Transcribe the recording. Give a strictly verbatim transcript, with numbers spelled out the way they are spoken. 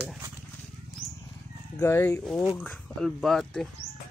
Gay og albate.